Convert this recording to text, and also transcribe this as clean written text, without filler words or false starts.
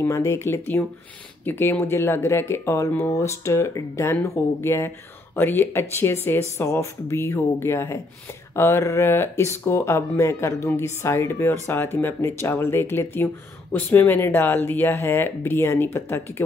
कीमा देख लेती हूँ, क्योंकि ये मुझे लग रहा है कि ऑलमोस्ट डन हो गया है और ये अच्छे से सॉफ्ट भी हो गया है। और इसको अब मैं कर दूंगी साइड पे और साथ ही मैं अपने चावल देख लेती हूँ। उसमें मैंने डाल दिया है बिरयानी पत्ता, क्योंकि।